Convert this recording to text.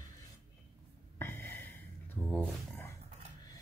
तो।